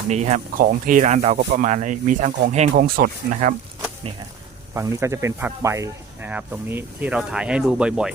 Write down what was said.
นี่ครับของที่ร้านเราก็ประมาณนี้มีทั้งของแห้งของสดนะครับนี่ฮะฝั่งนี้ก็จะเป็นผักใบนะครับ ตรงนี้ที่เราถ่ายให้ดูบ่อย